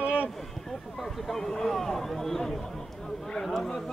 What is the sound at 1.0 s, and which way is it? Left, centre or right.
Speech, centre.